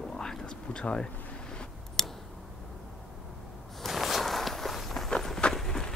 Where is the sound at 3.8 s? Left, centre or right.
Centre.